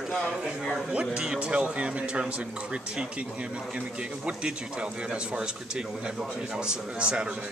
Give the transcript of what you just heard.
What do you tell him in terms of critiquing him in the game? What did you tell him as far as critiquing him, Saturday?